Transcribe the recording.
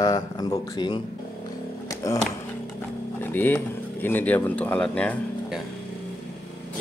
Unboxing. Jadi ini dia bentuk alatnya ya.